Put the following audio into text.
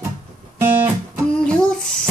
You.